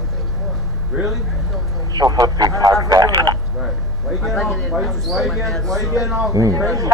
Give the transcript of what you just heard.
Really? Right. Why you getting all crazy?